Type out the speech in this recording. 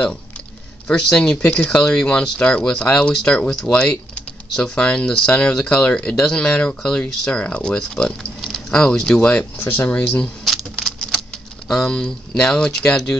So, first thing, you pick a color you want to start with. I always start with white, so find the center of the color. It doesn't matter what color you start out with, but I always do white for some reason. Now what you got to do